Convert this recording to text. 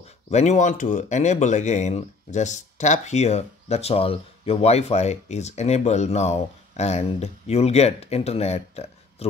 When you want to enable again, just tap here. That's all. Your Wi-Fi is enabled now and you'll get internet through.